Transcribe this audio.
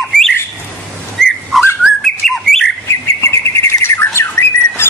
(no speech)